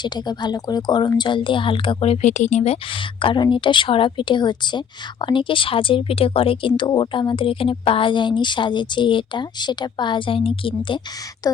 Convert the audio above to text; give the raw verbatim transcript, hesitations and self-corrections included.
সেটাকে ভালো করে গরম জল দিয়ে হালকা করে ফেটিয়ে নেবে, কারণ এটা সরা পিঠে হচ্ছে। অনেকে সাজের পিঠে করে, কিন্তু ওটা আমাদের এখানে পাওয়া যায়নি, সাজের যে এটা সেটা পাওয়া যায়নি কিনতে। তো।